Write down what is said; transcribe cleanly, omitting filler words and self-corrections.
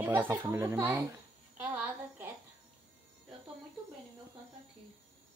Para com a família animada. Calada, quieta. Eu tô muito bem no meu canto aqui.